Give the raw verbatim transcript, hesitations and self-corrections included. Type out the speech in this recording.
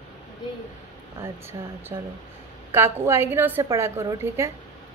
जी। अच्छा चलो, काकू आएगी ना, उससे पढ़ा करो, ठीक है?